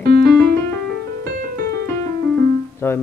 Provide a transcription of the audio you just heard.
Rồi.